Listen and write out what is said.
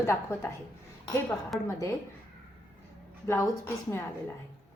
दाखवत आहे. हे पहा, मध्ये ब्लाऊज पीस मिळालेला आहे.